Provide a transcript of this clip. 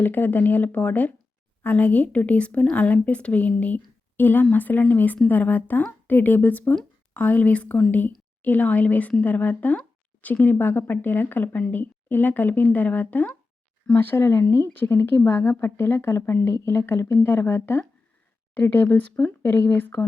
జీలకర్ర ధనియాల పౌడర్, అలాగే 2 టీ స్పూన్ అల్లం పేస్ట్ వేయండి. ఇలా మసాలాన్ని వేసిన తర్వాత 3 table spoon oil వేసుకోండి. ఇలా ఆయిల్ వేసిన తర్వాత చికెన్ బాగా పట్టేలా కలపండి. ఇలా కలిపిన తర్వాత మసాలాలన్నీ చికెన్కి బాగా పట్టేలా కలపండి. ఇలా కలిపిన తర్వాత 3 టేబుల్ స్పూన్ పెరుగు వేసుకోండి.